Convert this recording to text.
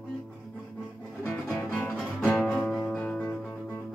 (no speech)